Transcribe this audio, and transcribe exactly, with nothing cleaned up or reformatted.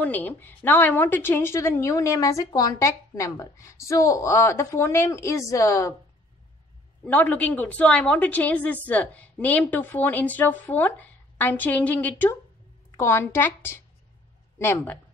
Name. Now I want to change to the new name as a contact number. So uh, the phone name is uh, not looking good. So I want to change this uh, name to phone. Instead of phone, I'm changing it to contact number.